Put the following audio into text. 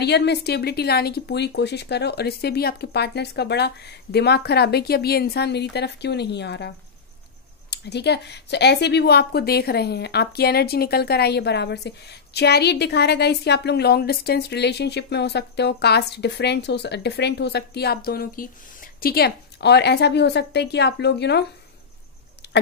Career में stability लाने की पूरी कोशिश कर रहे हो और इससे भी आपके पार्टनर्स का बड़ा दिमाग खराब है कि अब ये इंसान मेरी तरफ क्यों नहीं आ रहा, ठीक है। सो ऐसे भी वो आपको देख रहे हैं, आपकी एनर्जी निकल कर आई है बराबर से। चैरियट दिखा रहा है गाइस कि आप लोग long distance relationship में हो सकते हो, कास्ट डिफरेंट हो सकती है आप दोनों की, ठीक है। और ऐसा भी हो सकता है कि आप लोग